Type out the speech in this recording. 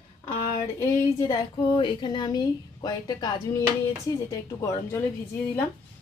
আর এই যে দেখো, এখানে আমি কয়েকটা কাজু নিয়ে নিয়েছি, যেটা একটু গরম জলে ভিজিয়ে দিলাম।